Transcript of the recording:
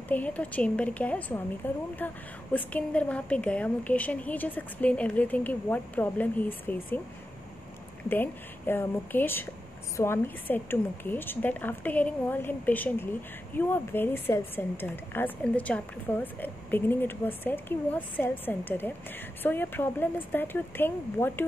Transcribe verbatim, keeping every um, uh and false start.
हैं तो चेम्बर क्या है, स्वामी का रूम था। उसके अंदर वहाँ पे गया Mukesh and he just explain everything कि what problem he is facing. Then Mukesh Swami said to Mukesh that after hearing all him patiently, you are very self-centered. As in the chapter first beginning it was said कि वो self-centered है. So your problem is that you think what you